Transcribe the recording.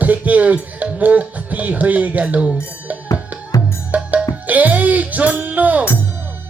থেকে মুক্তি হয়ে গেল। এই জন্য।